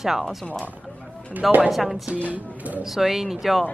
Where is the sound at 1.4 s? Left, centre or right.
Right.